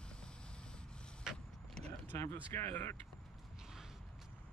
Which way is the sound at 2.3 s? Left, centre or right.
Left.